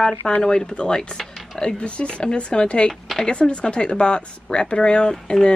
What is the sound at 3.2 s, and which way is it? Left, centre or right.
Speech, left.